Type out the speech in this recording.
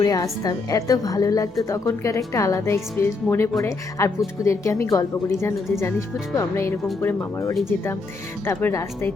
করে আসতাম, এত ভালো লাগতো। তখনকার একটা আলাদা এক্সপিরিয়েন্স মনে পড়ে। আর পুচকুদেরকে আমি গল্প করি, জানো, যে জানিস পুচকু, আমরা এরকম করে মামার বাড়ি যেতাম, তারপর রাস্তায়।